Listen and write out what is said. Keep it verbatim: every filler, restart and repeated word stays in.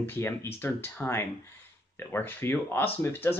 P M Eastern Time. If that works for you, awesome. If it doesn't